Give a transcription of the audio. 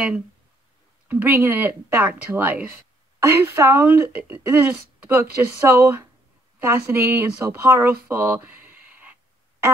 And bringing it back to life. I found this book just so fascinating and so powerful.